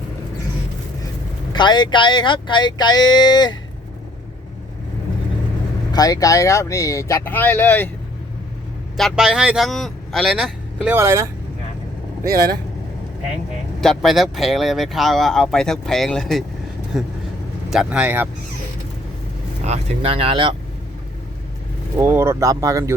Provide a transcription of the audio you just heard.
ไข่ไก่ครับ ไข่ไก่ ไข่ไก่ครับ นี่จัดให้เลย จัดไปให้ทั้งอะไรนะเขาเรียกว่าอะไรนะ งาน นี่อะไรนะ แผงแผง จัดไปทั้งแผงเลยไม่ข้าวว่าเอาไปทั้งแผงเลย จัดให้ครับ ถึงหน้างานแล้ว โอ้รถดำพากันหยุด